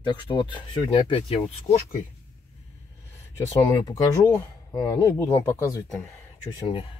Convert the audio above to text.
Так что вот сегодня опять я вот с кошкой. Сейчас вам ее покажу. Ну и буду вам показывать там, что сегодня.